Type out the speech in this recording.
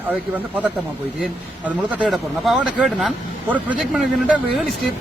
அவைக்கு வந்து பதட்டமா போயிட்டேன், அது முழுக்க தேட போறேன். அப்ப அவட்ட கேட்டு நான் ஒரு project manager early stage.